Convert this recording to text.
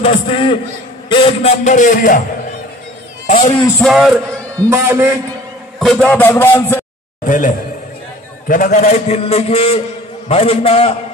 बस्ती एक number area और ईश्वर मालिक खुदा भगवान से पहले क्या बता भाई दिल्ली की भाई लिखना।